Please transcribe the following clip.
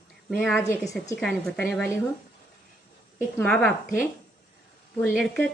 मैं आज एक सच्ची कहानी बताने वाली हूँ। एक माँ बाप थे, वो लड़का।